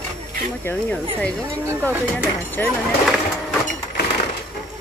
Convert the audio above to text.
Muaj cov me nyuam ntxhais zoo nkauj tuaj nyob ntawm hav tsawb no thiab.